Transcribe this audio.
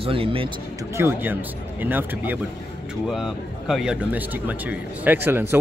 Only meant to kill germs enough to be able to carry out domestic materials. Excellent. So.